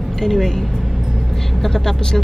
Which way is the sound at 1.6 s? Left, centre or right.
Centre.